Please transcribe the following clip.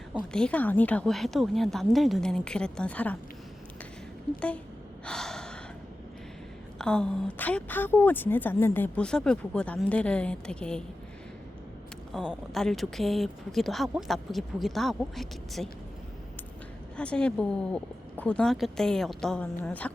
내가 아니라고 해도 그냥 남들 눈에는 그랬던 사람. 근데 타협하고 지내지 않는 내 모습을 보고 남들은 되게 나를 좋게 보기도 하고 나쁘게 보기도 하고 했겠지. 사실 뭐 고등학교 때 어떤